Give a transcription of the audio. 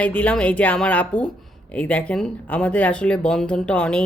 দিলাম। এই যে আমার আপু, এই দেখেন আমাদের আসলে বন্ধনটা অনেক।